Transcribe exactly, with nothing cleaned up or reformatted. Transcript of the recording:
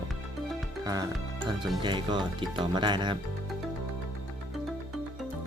ถ้าท่านสนใจก็ติดต่อมาได้นะครับ